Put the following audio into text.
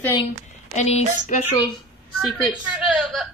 Any special secrets?